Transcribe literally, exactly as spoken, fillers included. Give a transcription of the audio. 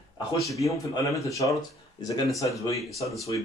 أخش بيهم في ال alignment chart إذا كان ال side sway side sway.